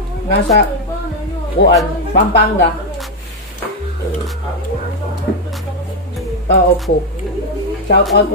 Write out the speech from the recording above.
Nasa kuan, Pampanga. Oo po. Shout out.